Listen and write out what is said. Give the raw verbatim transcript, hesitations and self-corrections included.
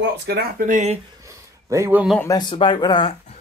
What's going to happen here? They will not mess about with that.